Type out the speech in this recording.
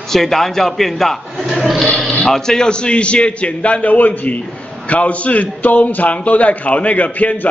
所以答案叫变大。好，这又是一些简单的问题，考试通常都在考那个偏转。